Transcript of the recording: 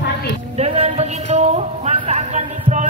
Dengan begitu, maka akan diperoleh.